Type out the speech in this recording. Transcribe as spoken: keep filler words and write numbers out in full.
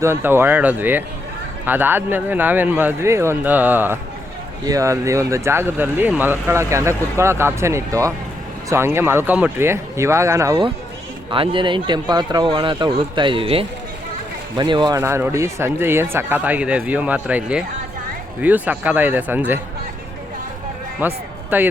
ಅಂತ ಓಡಾಡಿದ್ವಿ. ಅದಾದಮೇಲೆ ನಾವೇನು ಮಾಡಿದ್ವಿ, ಒಂದು ಈ ಅಲ್ಲಿ ಒಂದು ಜಾಗದಲ್ಲಿ ಮಲ್ಕೊಳ್ಳೋಕೆ, ಅಂದರೆ ಕುತ್ಕೊಳ್ಳೋಕೆ ಆಪ್ಷನ್ ಇತ್ತು. ಸೊ ಹಂಗೆ ಮಲ್ಕೊಂಬಿಟ್ವಿ. ಇವಾಗ ನಾವು ಆಂಜನೇಯನ ಟೆಂಪಲ್ ಹತ್ರ ಹೋಗೋಣ ಅಂತ ಹುಡುಕ್ತಾ ಇದ್ದೀವಿ. ಬನ್ನಿ ಹೋಗೋಣ. ನೋಡಿ, ಸಂಜೆ ಏನು ಸಖತ್ತಾಗಿದೆ ವ್ಯೂ ಮಾತ್ರ. ಇಲ್ಲಿ ವ್ಯೂ ಸಖತ್ತಾಗಿದೆ ಸಂಜೆ, ಮಸ್ತಾಗಿದೆ.